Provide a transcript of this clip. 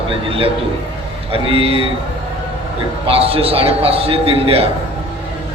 आपल्या जिल्ह्यातून आणि एक 500-550 दिंड्या.